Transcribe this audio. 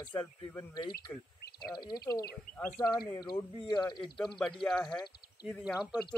Self driven vehicle. ये तो आसान है, रोड भी एकदम बढ़िया है। यहाँ पर तो।